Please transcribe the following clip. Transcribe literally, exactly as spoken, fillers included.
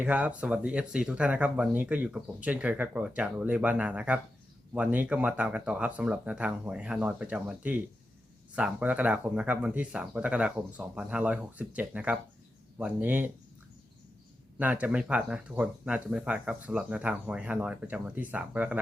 ครับ สวัสดี FC ทุกท่านนะครับ วันนี้ก็อยู่กับผมเช่นเคยครับกับอาจารย์โอเล่บ้านนานะครับ วันนี้ก็มาตามกันต่อครับสำหรับแนวทางหวยฮานอยประจำวันที่ สาม กรกฎาคมนะครับ วันที่ สาม กรกฎาคม สองพันห้าร้อยหกสิบเจ็ด นะครับ วันนี้ น่าจะไม่พลาดนะทุกคนน่าจะไม่พลาดครับสำหรับแนวทางหวยฮานอยประจำวันที่ สาม กรกฎา